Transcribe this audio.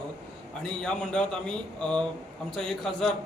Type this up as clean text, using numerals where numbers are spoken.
आणि या मंडळात आम्ही आमचा 1000.